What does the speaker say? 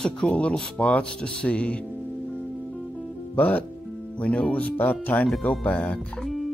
Of cool little spots to see, but we knew it was about time to go back.